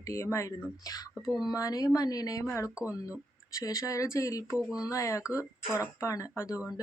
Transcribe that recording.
ATM ആയിരുന്നു. അപ്പോൾ ഉമ്മാനെയും അനിയനെയും അയാൾ കൊന്നു. ശേഷം അയാൾ ജയിലിൽ പോകുമെന്ന് അയാൾക്ക് ഉറപ്പാണ്. അതുകൊണ്ട്.